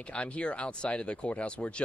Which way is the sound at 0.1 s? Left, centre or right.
Left.